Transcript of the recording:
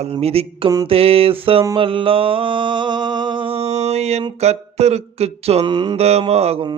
மிதிக்கும் தேசமெல்லாம் என் கர்த்தருக்கு சொந்தமாகும்.